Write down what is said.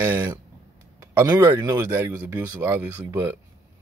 And I mean, we already knew his daddy was abusive, obviously, but